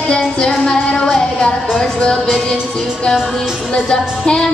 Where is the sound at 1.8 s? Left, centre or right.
Centre.